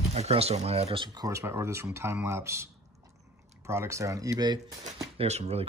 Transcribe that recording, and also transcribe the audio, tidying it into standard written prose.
I crossed out my address, of course, but I ordered this from Timelapse Products there on eBay. They have some really